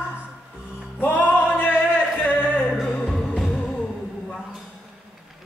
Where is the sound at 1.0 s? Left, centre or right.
Left.